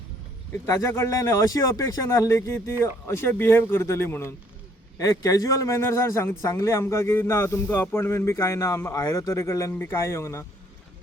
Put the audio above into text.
एक ताज्या कडल्यान अशी अपेक्षा नासली की ती अशें बिहेव करतली म्हणून. हे कॅज्युअल मॅनर्सान सांगली आमकां की ना, तुमकां अपॉयंटमेंट बी कांय ना, हायर ऑथॉरिटी कडल्यान बी कांय येवंक ना.